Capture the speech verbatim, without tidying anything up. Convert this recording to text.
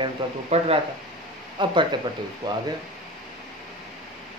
था तो पढ़ रहा था, अब पढ़ते पढ़ते उसको आ गया।